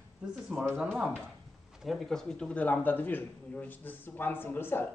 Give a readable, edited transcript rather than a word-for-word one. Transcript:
This is smaller than lambda. Yeah, because we took the lambda division. We reached this one single cell.